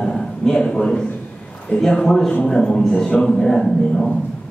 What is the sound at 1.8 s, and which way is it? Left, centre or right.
A man's voice, centre.